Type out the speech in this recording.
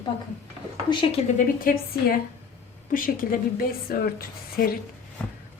Bakın bu şekilde de bir tepsiye bu şekilde bir bez örtü serip.